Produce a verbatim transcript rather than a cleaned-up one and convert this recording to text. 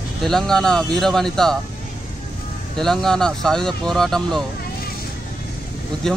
తెలంగాణ వీరవనిత, తెలంగాణ సాయుధ పోరాటంలో ఉద్యమ.